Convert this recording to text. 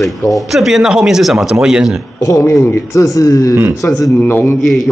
水沟。这边那后面是什么？怎么会淹水？后面这是算是农业用。